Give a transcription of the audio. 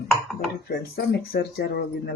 ಬರ್ರಿ friends, mixer jar ಒಳಗಿನ.